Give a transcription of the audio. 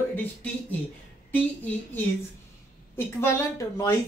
It is TE. TE is equivalent noise.